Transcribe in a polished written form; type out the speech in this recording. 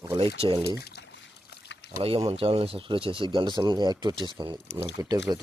ఒక లైక్ చేయండి. అలాగే మన ఛానల్ని సబ్స్క్రైబ్ చేసి గంట సమయాన్ని యాక్టివేట్ చేసుకోండి. మనం పెట్టే ప్రతి